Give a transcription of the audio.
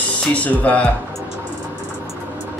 Piece of